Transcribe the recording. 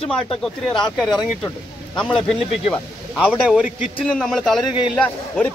മായിട്ടൊക്കെ ഒത്തിരിയേറെ ആൾക്കാർ ഇറങ്ങിയിട്ടുണ്ട് നമ്മളെ ഭിന്നിപ്പിക്കുവാൻ. അവിടെ ഒരു കിറ്റിനും നമ്മൾ തളരുകയില്ല, ഒരു.